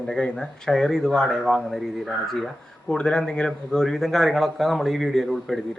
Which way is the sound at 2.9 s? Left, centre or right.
Centre.